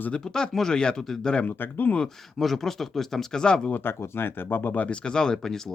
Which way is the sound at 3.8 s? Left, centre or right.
Left.